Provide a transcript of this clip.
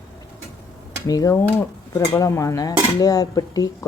மிகவும் பிரபலமான பிள்ளையார்பட்டி.